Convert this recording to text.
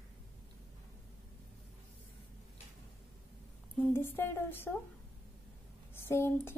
In this side also same thing.